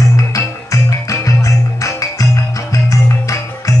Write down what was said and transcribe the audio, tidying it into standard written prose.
(no speech)